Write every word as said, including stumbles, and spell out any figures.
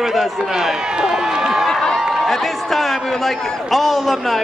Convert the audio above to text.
With us tonight. At this time, we would like all alumni.